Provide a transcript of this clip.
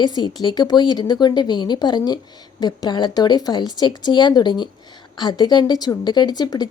സീറ്റിലേക്ക് പോയി ഇരുന്നു കൊണ്ട് വേണി പറഞ്ഞ് വെപ്രാളത്തോടെ ഫയൽസ് ചെക്ക് ചെയ്യാൻ തുടങ്ങി. അത് കണ്ട് ചുണ്ട് കടിച്ച് പിടിച്ച.